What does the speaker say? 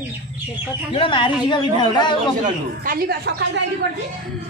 ସେ କଥା। ମାରିଯିବା ପିଠା ଗୁଡ଼ା। କାଲି ସକାଳୁ ଏଇଠି ପଡିଛି।